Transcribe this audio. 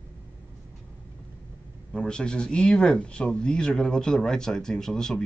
Number 6 is even. So these are going to go to the right side team. So this will be